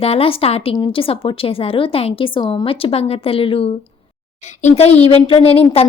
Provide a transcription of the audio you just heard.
విధాలా స్టార్టింగ్ నుంచి సపోర్ట్ చేశారు. Thank you so much బంగారు తల్లులు. ఇంకా ఈవెంట్లో నేను ఇంత